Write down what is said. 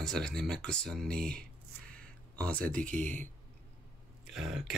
Szeretném megköszönni az eddigi.